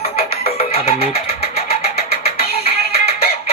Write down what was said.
এটা মিট।